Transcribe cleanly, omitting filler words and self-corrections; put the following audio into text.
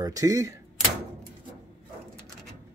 T.